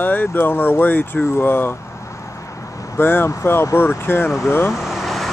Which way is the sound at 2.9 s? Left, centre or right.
Left.